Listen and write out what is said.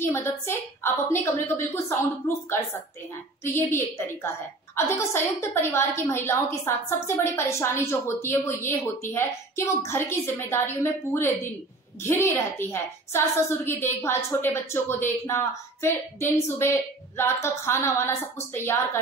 की मदद से आप अपने कमरे को बिल्कुल साउंड प्रूफ कर सकते हैं। तो ये भी एक तरीका है। अब देखो, संयुक्त परिवार की महिलाओं के साथ सबसे बड़ी परेशानी जो होती है वो ये होती है कि वो घर की जिम्मेदारियों में पूरे दिन घिरी रहती है। सास ससुर की देखभाल, छोटे बच्चों को देखना, फिर दिन सुबह रात का खाना वाना सब कुछ तैयार करना।